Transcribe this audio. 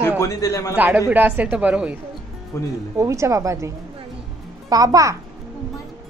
हे कोणी दिलंय मला? झाडं बिडं असेल तर बरं होईल. कोणी दिले? ओवीच्या बाबाने. बाबा.